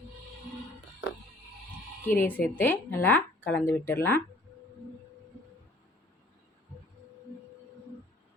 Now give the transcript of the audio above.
கீரையை சேர்த்து நல்லா கலந்து விட்டுடலாம்.